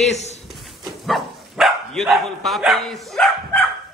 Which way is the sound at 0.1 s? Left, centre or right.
Left.